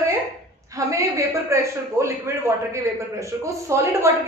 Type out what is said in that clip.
हमें vapour pressure को, liquid water के वेपर प्रेशर को सॉलिड वाटर।